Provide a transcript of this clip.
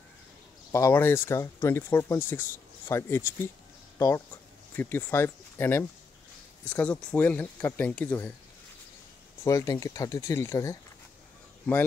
Power है इसका 24.65 HP, torque 55 Nm। इसका जो फ्यूल का टैंकी जो है, फ्यूल टैंकी 33 लीटर है।